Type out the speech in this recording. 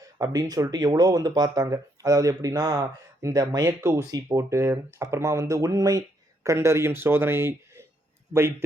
அப்படின்னு சொல்லிட்டு எவ்வளோ வந்து பார்த்தாங்க. அதாவது எப்படின்னா, இந்த மயக்க ஊசி போட்டு, அப்புறமா வந்து உண்மை கண்டறியும் சோதனை வைத்து.